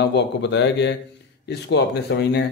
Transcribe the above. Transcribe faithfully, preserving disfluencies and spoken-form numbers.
वो आपको बताया गया है, इसको आपने समझना है।